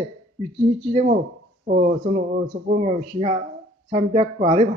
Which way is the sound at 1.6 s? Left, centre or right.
Right.